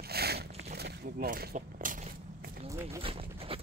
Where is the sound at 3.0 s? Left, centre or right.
Right.